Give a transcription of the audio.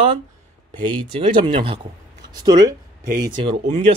베이징을 점령하고 수도를 베이징으로.